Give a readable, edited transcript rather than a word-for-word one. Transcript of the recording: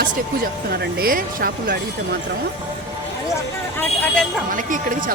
Cost ఎక్కువ చెప్తున్నారండి షాపులో అడిగితే మాత్రం. మనకి ఇక్కడికి చాలా.